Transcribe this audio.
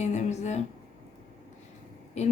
İğnemizi.